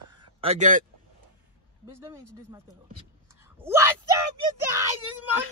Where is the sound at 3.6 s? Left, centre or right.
Centre.